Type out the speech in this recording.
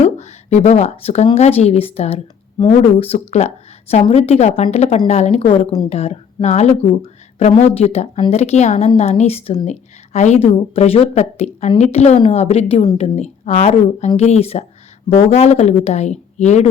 విభవ, సుఖంగా జీవిస్తారు. 3 శుక్ల, సమృద్ధిగా పంటలు పండాలని కోరుకుంటారు. 4 ప్రమోద్యుత, అందరికీ ఆనందాన్ని ఇస్తుంది. 5 ప్రజోత్పత్తి, అన్నిటిలోనూ అభివృద్ధి ఉంటుంది. 6 అంగిరీస, భోగాలు కలుగుతాయి. 7.